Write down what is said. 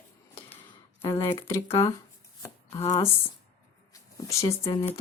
Електрика, газ, общественный.